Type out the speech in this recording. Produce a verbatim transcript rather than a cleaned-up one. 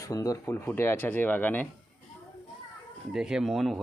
সুন্দর ফুল ফুটে আছে যে বাগানে, দেখে মন।